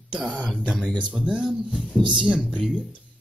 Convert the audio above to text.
Так, дамы и господа, всем привет.